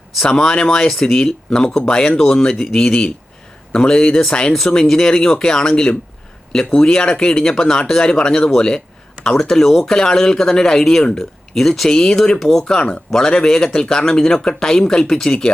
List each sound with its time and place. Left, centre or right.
0.2 s speech: centre